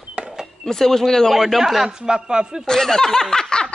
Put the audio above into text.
I say wish me get one more dumpling. Ask back for before you that way.